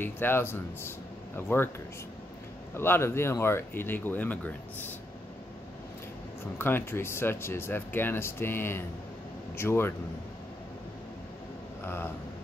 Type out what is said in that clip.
Thousands of workers. A lot of them are illegal immigrants from countries such as Afghanistan, Jordan,